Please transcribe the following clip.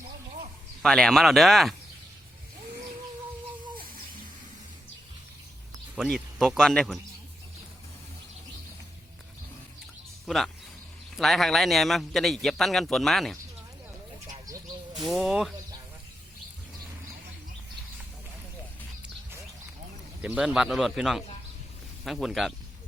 ฟ้าแหลมมาแล้วเด้อ ฝนอีตกก่อนได้ฝน พูดอะ หลายครั้งหลายเนี่ยมาจะได้เก็บทันกันฝนมาเนี่ย โอ้ เต็มเดินวัดแล้วรวดพี่น้อง ทั้งฝุ่นกับ